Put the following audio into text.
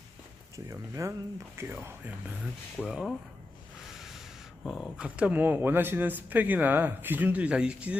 좀 옆면 볼게요. 옆면 볼고요. 각자 뭐 원하시는 스펙이나 기준들이 다 있.